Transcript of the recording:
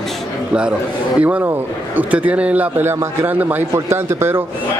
Claro. Y bueno, usted tiene la pelea más grande, más importante, pero